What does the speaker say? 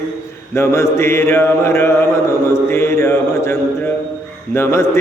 നമസ്തേ Rama Rama നമസ്തേ Ramachandra നമസ്തേ.